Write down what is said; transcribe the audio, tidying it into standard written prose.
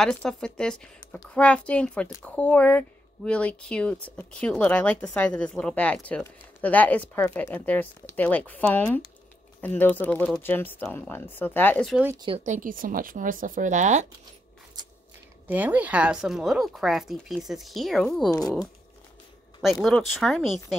Of stuff with this for crafting, for decor. Really cute. A cute little, I like the size of this little bag too. So that is perfect. And they're like foam, and those are the little gemstone ones. So that is really cute. Thank you so much, Marissa, for that. Then we have some little crafty pieces here. Ooh, like little charmy things.